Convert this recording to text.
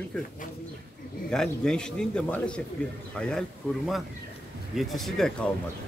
Çünkü yani gençliğin de maalesef bir hayal kurma yetisi de kalmadı.